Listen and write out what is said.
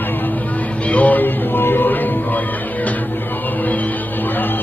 Joy enduring.